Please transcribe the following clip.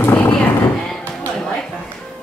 Maybe at the end. Oh, I like that.